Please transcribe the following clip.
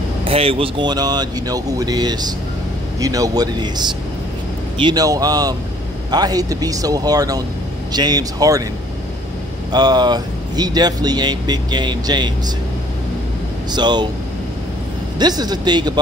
Hey, what's going on? You know who it is. You know what it is. You know, I hate to be so hard on James Harden. He definitely ain't big game James. So this is the thing about